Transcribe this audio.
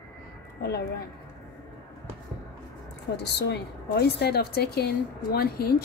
All around for the sewing. Or instead of taking 1 inch.